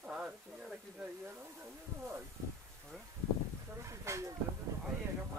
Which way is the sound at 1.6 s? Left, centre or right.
Right.